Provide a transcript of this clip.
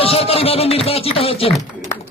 সরকারিভাবে নির্বাচিত হয়েছেন।